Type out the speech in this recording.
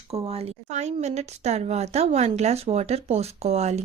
5 minutes తర్వాత 1 glass water పోసుకోవాలి.